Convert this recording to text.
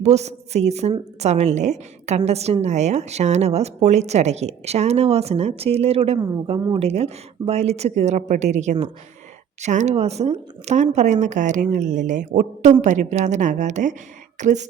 Boss season 7-ലെ കണ്ടസ്റ്റന്റായ Shanavas പൊളിച്ചടക്കി. ഷാനവാസിന് ചിലരുടെ മുഖംമൂടികൾ വലിച്ചു കീറപ്പെട്ടിരിക്കുന്നു. ഷാനവാസ് താൻ പറയുന്ന കാര്യങ്ങളിലെ ഒട്ടും പരിഭ്രാന്തനാകാതെ ക്രിസ്.